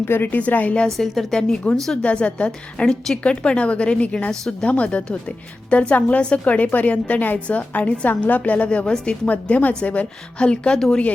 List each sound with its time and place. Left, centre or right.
0.0 s a woman's voice: left
0.3 s a woman's voice: left
0.9 s a woman's voice: centre
1.4 s speech: centre
2.0 s a woman's voice: centre